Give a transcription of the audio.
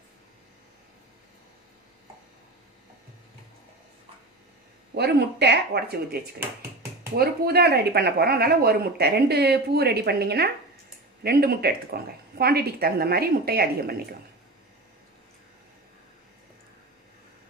ஒரு முட்டை உடச்சி ஊற்றி வச்சுக்கலாம். ஒரு பூ தான் ரெடி பண்ண போகிறோம், அதனால் ஒரு முட்டை. 2 பூ ரெடி பண்ணிங்கன்னா 2 முட்டை எடுத்துக்கோங்க. குவான்டிட்டிக்கு தகுந்த மாதிரி முட்டையை அதிகம் பண்ணிக்கோங்க.